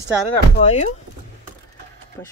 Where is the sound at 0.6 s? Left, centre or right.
Left.